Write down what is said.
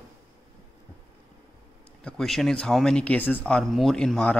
The question is, how many cases are more in Maharashtra?